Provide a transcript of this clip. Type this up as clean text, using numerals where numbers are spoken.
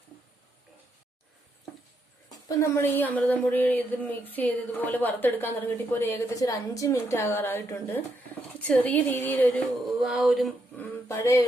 ഇപ്പം നമ്മൾ ഈ അമൃതം പൊടി ഇത് മിക്സ് ചെയ്ത് ഇതുപോലെ വറുത്തെടുക്കാൻ തുടങ്ങിയിട്ട് ഇപ്പോൾ ഒരു ഏകദേശം ഒരു 5 മിനിറ്റ് ആകാറായിട്ടുണ്ട്. ചെറിയ രീതിയിലൊരു ആ ഒരു പഴയ